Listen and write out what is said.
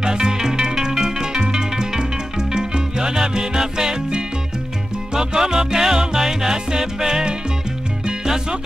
Basi yo na mina fete koko moke o ngai na sepe. Nasuka.